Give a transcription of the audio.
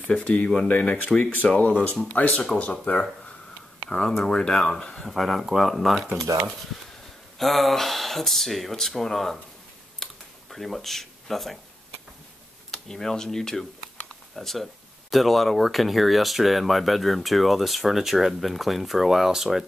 50 one day next week, so all of those icicles up there are on their way down if I don't go out and knock them down. Let's see, what's going on? Pretty much nothing. Emails and YouTube. That's it. Did a lot of work in here yesterday in my bedroom too. All this furniture had been cleaned for a while, so I